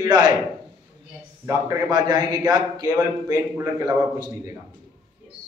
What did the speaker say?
पीड़ा है, डॉक्टर के पास जाएंगे क्या, केवल पेन किलर के अलावा कुछ नहीं देगा।